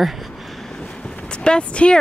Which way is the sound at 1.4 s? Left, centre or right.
Left.